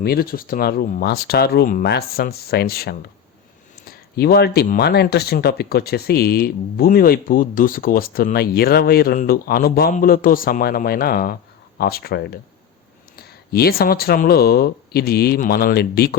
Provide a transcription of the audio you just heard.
మీరు చూస్తున్నారు మాస్టారు maths and science channel. ఇవాల్టి మన ఇంట్రెస్టింగ్ టాపిక్ వచ్చేసి భూమి వైపు దూసుకు వస్తున్న 22 అణుబాంబులతో సమానమైన ఆస్ట్రాయిడ్. ఏ సంవత్సరంలో ఇది మనల్ని ఢీకొ